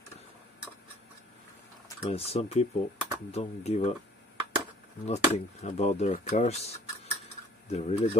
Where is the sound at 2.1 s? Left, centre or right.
Left.